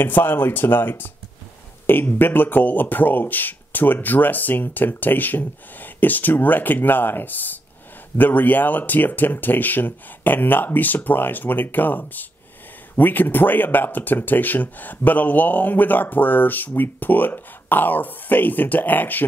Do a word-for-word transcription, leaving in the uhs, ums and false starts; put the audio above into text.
And finally tonight, a biblical approach to addressing temptation is to recognize the reality of temptation and not be surprised when it comes. We can pray about the temptation, but along with our prayers, we put our faith into action.